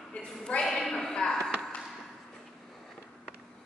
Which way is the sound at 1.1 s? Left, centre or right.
Centre.